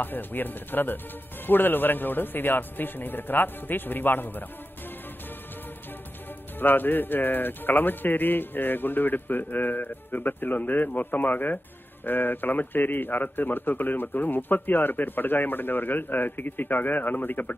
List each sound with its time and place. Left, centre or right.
0.0 s a man's voice: left
6.6 s a man's voice: left